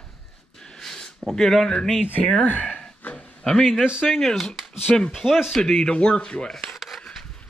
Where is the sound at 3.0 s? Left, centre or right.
Left.